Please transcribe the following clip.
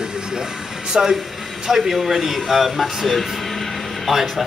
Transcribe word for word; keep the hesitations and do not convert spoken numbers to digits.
Yeah. So Tobii already a massive eye tracking.